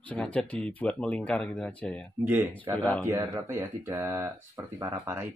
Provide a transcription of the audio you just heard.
Sengaja dibuat melingkar gitu aja ya. Nggih, karena biar apa ya, tidak seperti para-para.